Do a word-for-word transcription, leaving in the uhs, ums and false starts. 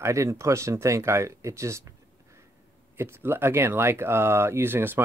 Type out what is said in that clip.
I didn't push and think. I it just, it's again like uh, using a smart.